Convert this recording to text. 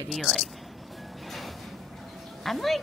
Like, I'm like.